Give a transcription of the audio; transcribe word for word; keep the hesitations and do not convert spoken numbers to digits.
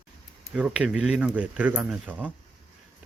이렇게 밀리는 거에 들어가면서.